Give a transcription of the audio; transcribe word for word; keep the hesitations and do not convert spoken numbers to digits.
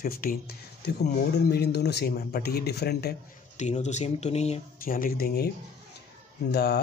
fifteen. देखो mode और median दोनों सेम है, बट ये डिफरेंट है, तीनों तो सेम तो नहीं है। यहाँ लिख देंगे द।